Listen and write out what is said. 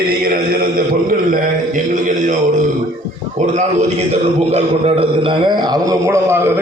நீங்கள் என்ன இந்த பொங்கலில் எங்களுக்கு என்ன ஒரு நாள் ஒதுக்கி தரணும் பொங்கல் கொண்டாடுறதுனாங்க. அவங்க மூலமாகவே.